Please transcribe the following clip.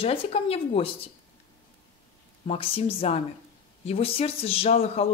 Приезжайте ко мне в гости. Максим замер. Его сердце сжало холодное.